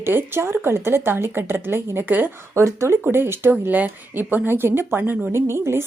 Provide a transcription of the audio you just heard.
Sir கழுத்துல தாலி கட்டுறதுல எனக்கு ஒரு துளி கூட இஷ்டம் இல்லை. இப்போ நான் என்ன பண்ணணும்னு நீங்களே.